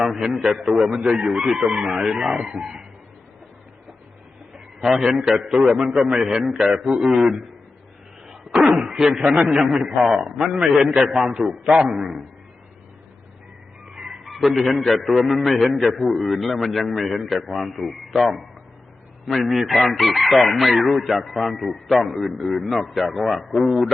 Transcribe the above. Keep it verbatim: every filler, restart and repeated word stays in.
ความเห็นแก่ตัวมันจะอยู่ที่ตรงไหนเล่า พอเห็นแก่ตัวมันก็ไม่เห็นแก่ผู้อื่น เพียงเท่านั้นยังไม่พอมันไม่เห็นแก่ความถูกต้อง คนที่เห็นแก่ตัวมันไม่เห็นแก่ผู้อื่นแล้วมันยังไม่เห็นแก่ความถูกต้อง ไม่มีความถูกต้องไม่รู้จักความถูกต้องอื่นๆนอกจากว่ากู